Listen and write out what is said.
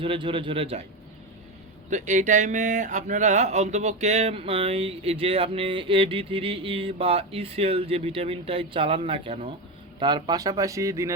ঝরে ঝরে ঝরে যায়। তো এই টাইমে আপনারা অন্তপক্ষে এই যে আপনি AD3E বা ইসেল যে ভিটামিনটাই চালান না কেন, তার পাশাপাশি দিনে